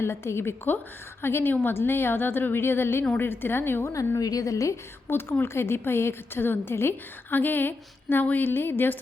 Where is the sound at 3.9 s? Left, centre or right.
Left.